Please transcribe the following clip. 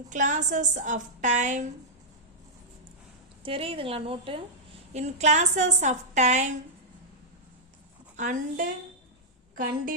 Clauses of time, தெரியுதுங்களா note? In clauses of time and.